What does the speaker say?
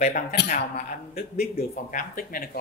Vậy bằng cách nào mà anh Đức biết được phòng khám Tick Medical?